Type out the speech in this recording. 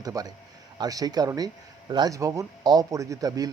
হতে পারে। আর সেই কারণেই রাজভবন অপরাজিতা বিল।